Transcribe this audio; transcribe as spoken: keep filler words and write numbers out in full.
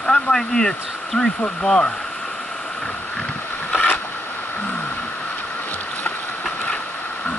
That might need a three foot bar.